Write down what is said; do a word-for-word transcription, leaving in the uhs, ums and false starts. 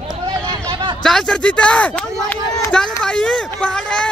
चल सरजीत, चल भाई पहाड़े।